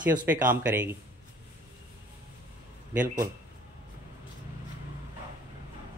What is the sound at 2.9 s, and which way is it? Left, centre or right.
Speech, centre.